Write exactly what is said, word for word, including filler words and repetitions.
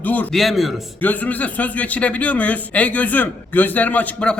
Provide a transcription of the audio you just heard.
Dur diyemiyoruz. Gözümüze söz geçirebiliyor muyuz? Ey gözüm, gözlerimi açık bırak.